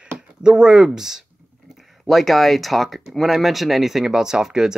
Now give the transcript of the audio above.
The robes. Like I talk, when I mention anything about soft goods,